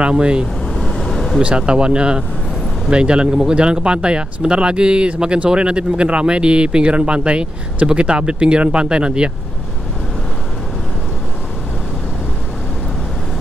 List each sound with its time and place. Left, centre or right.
0.0 s speech: right
0.7 s vehicle: centre
1.7 s speech: right